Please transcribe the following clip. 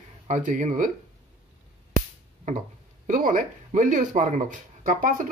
അത് ചെയ്യുന്നത്. കണ്ടോ, ഇതുപോലെ വലിയൊരു സ്പാർക്ക് ഉണ്ടാവും. കപ്പാസിറ്റർ.